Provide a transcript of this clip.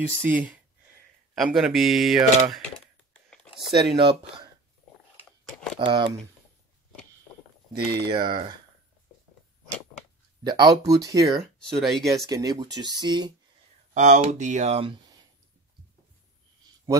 You see, I'm gonna be setting up the output here so that you guys can able to see how the